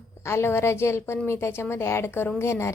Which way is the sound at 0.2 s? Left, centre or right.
Left.